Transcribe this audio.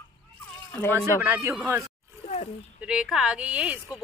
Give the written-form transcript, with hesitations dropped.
बांस बना दियो बांस। रेखा आ गई है, इसको।